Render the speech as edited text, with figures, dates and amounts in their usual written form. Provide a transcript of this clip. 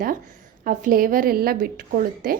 ಆ ಫ್ಲೇವರ್ ಎಲ್ಲ ಬಿಟ್ಕೊಳ್ಳುತ್ತೆ.